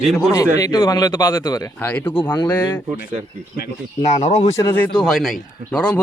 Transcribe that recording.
এইটুকু ভাঙলে তো পাওয়া যেতে পারে। হ্যাঁ, এটুকু ভাঙলে না, নরম হয়েছে না যেহেতু হয় নাই, নরম।